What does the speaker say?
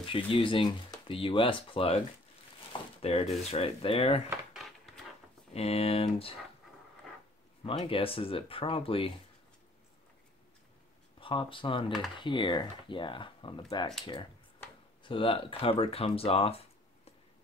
If you're using the US plug, there it is right there. And my guess is it probably pops onto here. Yeah, on the back here. So that cover comes off.